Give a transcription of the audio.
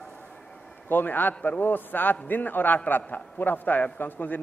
कौम आद पर वो 7 दिन और 8 रात था, पूरा हफ्ता है। अब कौन कौन दिन।